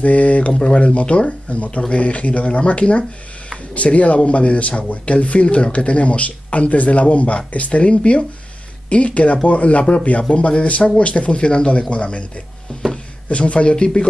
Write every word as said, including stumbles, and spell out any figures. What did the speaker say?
De comprobar el motor, el motor de giro de la máquina, sería la bomba de desagüe, que el filtro que tenemos antes de la bomba esté limpio y que la, la propia bomba de desagüe esté funcionando adecuadamente. Es un fallo típico.